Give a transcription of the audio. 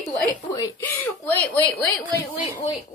Wait, wait, wait, wait, wait, wait, wait, wait.